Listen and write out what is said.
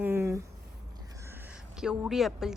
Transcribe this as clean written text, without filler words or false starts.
केवढी ॲपल.